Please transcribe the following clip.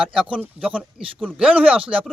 আর এখন যখন school grand হয়ে আসলে।